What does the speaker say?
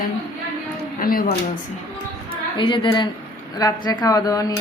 আমিও ভালো আছি। এই যে ধরেন রাত্রে খাওয়া দাওয়া নিয়ে।